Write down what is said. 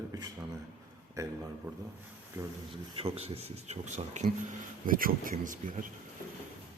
3 tane ev var burada. Gördüğünüz gibi çok sessiz, çok sakin ve çok temiz bir yer.